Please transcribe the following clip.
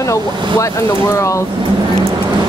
Don't know what in the world.